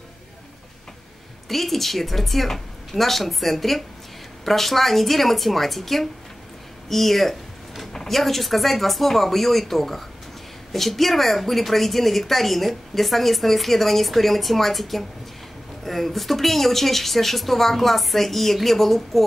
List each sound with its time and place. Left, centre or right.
1.5 s a woman's voice: centre